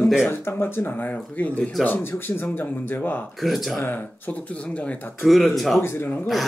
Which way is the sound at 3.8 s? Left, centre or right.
Left.